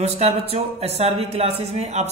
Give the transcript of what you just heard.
नमस्कार बच्चों, SRV classes में आप।